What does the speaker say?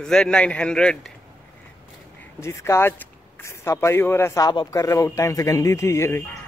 Z900 जिसका आज सफाई हो रहा है, साफ अब कर रहे, बहुत टाइम से गंदी थी ये।